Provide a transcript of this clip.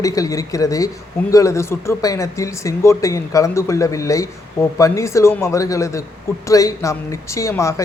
இருக்கிறது. உங்களது சுற்றுப்பயணத்தில் செங்கோட்டையன் கலந்து கொள்ளவில்லை. ஓ. பன்னீர்செல்வம் அவர்களது கூற்றை நாம் நிச்சயமாக.